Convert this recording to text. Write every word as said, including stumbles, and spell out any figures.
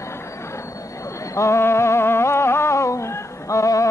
آه.